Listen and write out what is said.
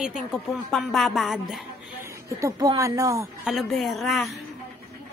Gamitin ko pong pambabad. Ito pong ano, aloe vera.